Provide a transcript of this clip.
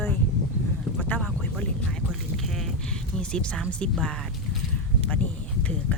ย แต่ว่าข่อยบ่เล่นหลาย ข่อยเล่นแค่ 20 30 บาท บัดนี้ถืกก